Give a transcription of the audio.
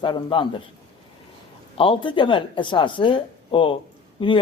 Esaslarındandır. Altı temel esası o.